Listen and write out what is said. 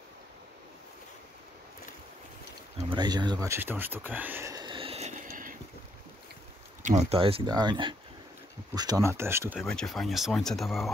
Dobra, idziemy zobaczyć tą sztukę. No ta jest idealnie upuszczona też, tutaj będzie fajnie słońce dawało.